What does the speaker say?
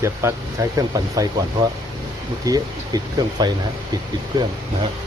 สียบปลั๊กใช้เครื่องปั่นไฟก่อนเพราะเมื่อกี้ปิดเครื่องไฟนะฮะปิดเครื่องนะฮะ